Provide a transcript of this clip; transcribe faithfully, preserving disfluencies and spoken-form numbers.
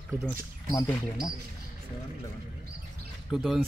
Two thousand month ఏంటి అన్న? Two thousand.